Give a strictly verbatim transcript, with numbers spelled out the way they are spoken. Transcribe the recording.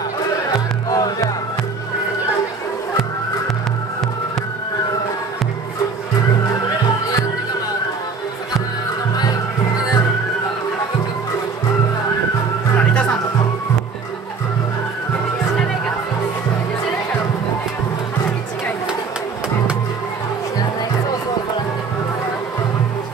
成田山だった。